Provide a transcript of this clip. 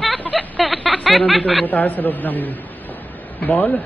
So nandito na po tayo sa loob ng mall.